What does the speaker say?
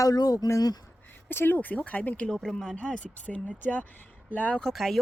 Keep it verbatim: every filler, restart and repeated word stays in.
ลูกหนึ่งไม่ใช่ลูกสิเขาขายเป็นกิโลประมาณ ห้าสิบ เซนต์นะจ๊ะ แล้วเขาขายยก